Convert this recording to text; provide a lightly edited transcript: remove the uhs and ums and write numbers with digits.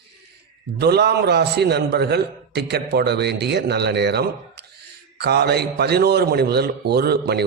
துலாம் ராசி நண்பர்கள் டிக்கெட் போட வேண்டிய நல்ல நேரம் காலை 11 மணி முதல் 1 மணி.